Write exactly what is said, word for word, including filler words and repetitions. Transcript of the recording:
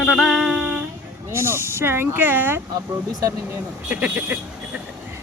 నేను శంకర్. ఆ ప్రొడ్యూసర్ని నేను.